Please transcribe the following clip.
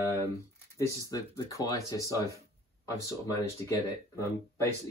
This is the quietest I've sort of managed to get it, and I'm basically